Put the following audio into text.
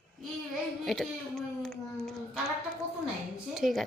এই এটা কালারটা কত নাই নিচে? ঠিক আছে।